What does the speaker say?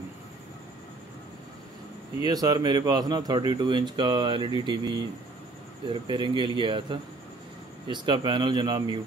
ये सर मेरे पास ना 32 इंच का LED TV repairing के लिए आया था। इसका पैनल जनाब म्यूट।